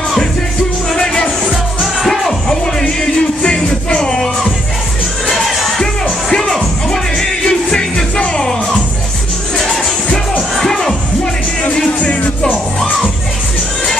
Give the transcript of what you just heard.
It takes two to make a. Come on, I wanna hear you sing the song. Come on, come on, I wanna hear you sing the song. Come on, come on, wanna hear you sing the song.